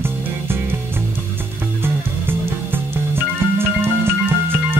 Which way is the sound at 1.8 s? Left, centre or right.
Right.